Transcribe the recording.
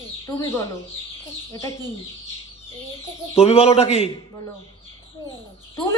তুমি বলো এটা কি? তুমি বলো ওটা কি? বলো তুমি।